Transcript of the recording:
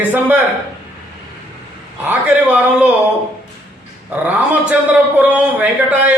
December ఆఖరి వారంలో రామచంద్రపురం వెంకటాయ.